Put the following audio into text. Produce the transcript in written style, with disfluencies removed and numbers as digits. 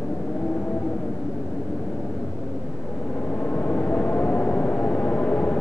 (no speech)